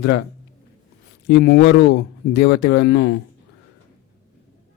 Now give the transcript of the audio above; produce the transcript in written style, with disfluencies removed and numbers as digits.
ಈ ಮೂವರು ದೇವತೆಗಳನ್ನು.